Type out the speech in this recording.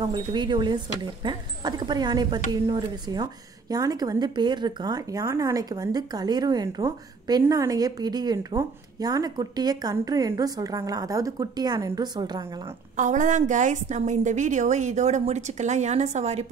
உங்களுக்கு வீடியோலேயும் சொல்லியிருப்பேன். அதுக்கப்புறம் யானையை பற்றி இன்னொரு விஷயம், யானைக்கு வந்து பேர் இருக்கான். யானை ஆணைக்கு வந்து களிறு என்றும், பெண் யானையை பிடி என்றும், யானை குட்டியை கன்று என்றும் சொல்கிறாங்களாம். அதாவது குட்டி யானை என்றும் சொல்கிறாங்களாம். அவ்வளோதான் கைஸ், நம்ம இந்த வீடியோவை இதோட முடிச்சுக்கலாம். யானை சவாரி.